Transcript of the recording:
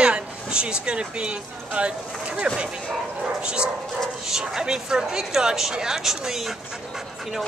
And she's going to be, come here, baby. I mean, for a big dog, she actually, you know,